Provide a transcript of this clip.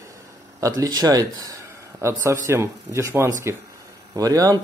Отличает от совсем дешманских вариантов.